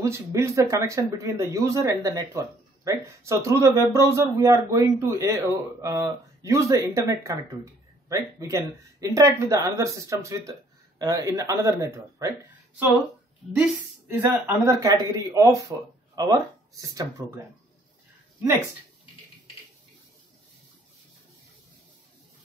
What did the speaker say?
Which builds the connection between the user and the network, right? So through the web browser, we are going to use the internet connectivity, right? We can interact with the another systems with in another network, right? So this is another category of our system program. Next.